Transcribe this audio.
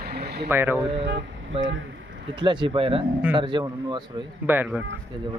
पायरा वगैरे? इथलाच आहे पायरा, सरजे म्हणून वासरू आहे. बर बर. त्याच्यावर.